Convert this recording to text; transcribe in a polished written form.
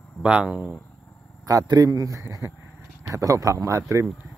Bang Kadrim atau Bang Madrim.